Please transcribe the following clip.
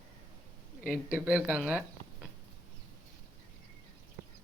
8 பேர் இருக்காங்க.